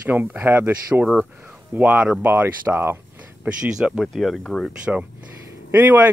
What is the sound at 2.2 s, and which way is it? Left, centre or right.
Speech, right.